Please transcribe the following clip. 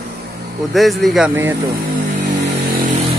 O desligamento.